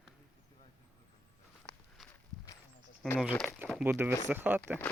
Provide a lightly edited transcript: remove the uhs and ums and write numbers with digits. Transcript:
Воно вже буде висихати.